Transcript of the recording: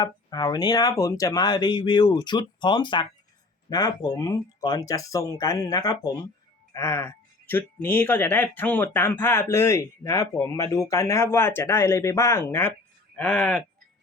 วันนี้นะครับผมจะมารีวิวชุดพร้อมสัก นะครับผมก่อนจะส่งกันนะครับผม ชุดนี้ก็จะได้ทั้งหมดตามภาพเลยนะครับผมมาดูกันนะครับว่าจะได้อะไรไปบ้างนะครับ